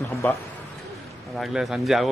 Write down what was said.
ಹಬ್ಬ ಅದಾಗಲೇ ಸಂಜೆ ಆಗೋ.